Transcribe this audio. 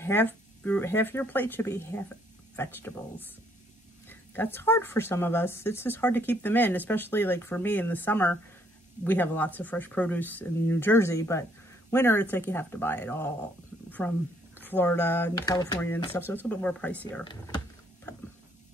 Half your plate should be half vegetables. That's hard for some of us. It's just hard to keep them in, especially like for me in the summer. We have lots of fresh produce in New Jersey, but winter, it's like you have to buy it all from Florida and California and stuff, so it's a little bit more pricier. But